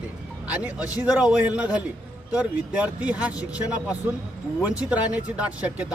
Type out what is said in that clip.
आणि अशी जर अवहेलना झाली तर विद्यार्थी हा शिक्षणापासून वंचित राहण्याची दाट शक्यता.